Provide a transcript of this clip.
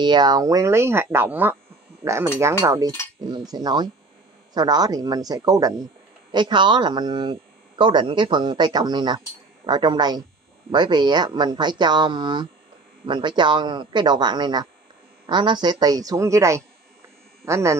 Thì nguyên lý hoạt động á, để mình gắn vào đi thì mình sẽ nói. Sau đó thì mình sẽ cố định. Cái khó là mình cố định cái phần tay cầm này nè vào trong đây, bởi vì á, mình phải cho cái đồ vặn này nè, nó sẽ tì xuống dưới đây. Đó, nên.